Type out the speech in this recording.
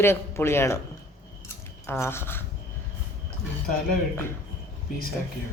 പുളിയാണ്. ആഹാ. തല വെട്ടി പീസാക്കി.